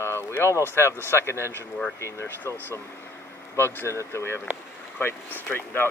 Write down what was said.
We almost have the second engine working. There's still some bugs in it that we haven't quite straightened out.